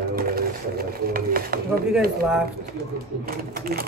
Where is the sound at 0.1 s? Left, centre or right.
Right.